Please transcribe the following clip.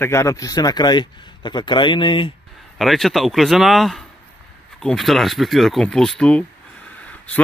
Tak já dám tři na kraj takhle krajiny. Rajčata uklizená, teda respektive do kompostu.